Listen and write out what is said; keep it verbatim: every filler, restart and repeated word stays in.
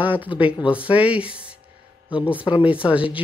Tudo bem com vocês? Vamos para a mensagem de